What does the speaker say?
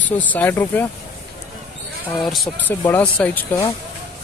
160 रुपया। और सबसे बड़ा साइज का।